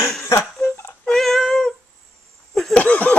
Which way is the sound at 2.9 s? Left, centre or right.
Left.